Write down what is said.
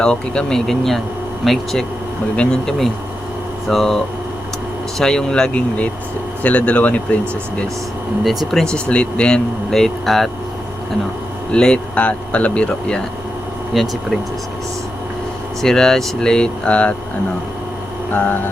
Okay kami, ganyan. Mic check, magaganyan kami. So, siya yung laging late. Sila dalawa ni Princess, guys. And then si Princess late din, late at palabiro. Yan. Yan si Princess, guys. Si Raj late at ano,